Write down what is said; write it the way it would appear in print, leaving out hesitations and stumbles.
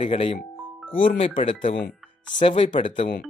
கூர்மைப்படுத்தவும் செவ்வைப்படுத்தவும்.